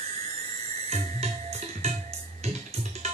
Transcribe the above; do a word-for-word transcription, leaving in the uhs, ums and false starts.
(no speech)